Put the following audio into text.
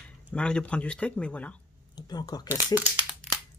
Il m'arrive de prendre du steak, mais voilà. On peut encore casser.